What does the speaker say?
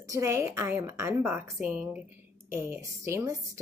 Today I am unboxing a stainless